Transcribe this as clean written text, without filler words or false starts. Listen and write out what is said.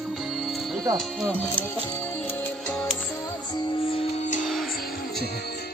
Chi.